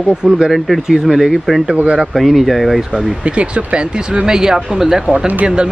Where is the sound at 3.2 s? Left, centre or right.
Right; by 5.0 s centre.